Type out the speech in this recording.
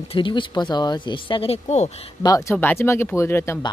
드리고 싶어서 이제 시작을 했고, 저 마지막에 보여드렸던.